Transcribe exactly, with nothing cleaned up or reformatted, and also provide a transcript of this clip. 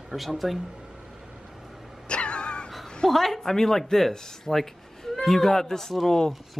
Or something? What? I mean like this. Like, you got No. this little